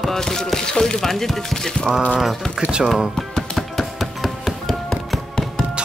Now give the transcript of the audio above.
봐도 그렇고 저희도 만질 때 찝찝하고. 아, 그쵸.